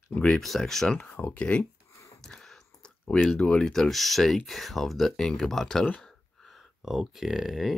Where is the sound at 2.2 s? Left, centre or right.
Centre.